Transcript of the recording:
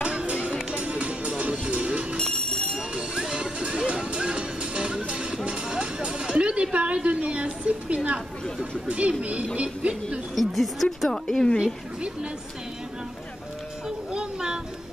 Le départ est donné à Cyprina Aimé et une de Ils disent tout le temps aimer. De la Serre. Pour Romain.